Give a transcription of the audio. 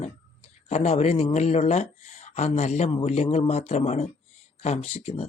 കാരണം അവർ നിങ്ങളിലുള്ള ആ നല്ല മൂല്യങ്ങൾ മാത്രമാണ് കാംക്ഷിക്കുന്നത്.